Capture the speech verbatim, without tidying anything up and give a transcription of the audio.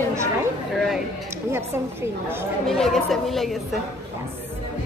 Right? Right. We have some cringe. মিলে গেছে, মিলে গেছে।